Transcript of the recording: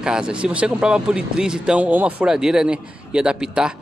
Casa. Se você comprar uma politriz então, ou uma furadeira, né, e adaptar